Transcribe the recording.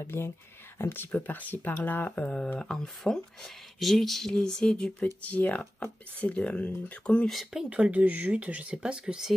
Bien un petit peu par-ci par-là en fond. J'ai utilisé du petit, hop, c'est pas une toile de jute, je sais pas ce que c'est.